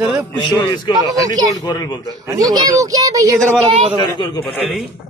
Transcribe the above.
इसको Honey gold coral बोलता है। वो क्या है भैया? इधर वाला तो बता। रुको रुको बता।